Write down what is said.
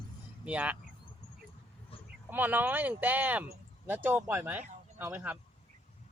เนี่ย ปลาหมอน้อยหนึ่งแต้ม แล้วโจปล่อยไหมเอาไหมครับ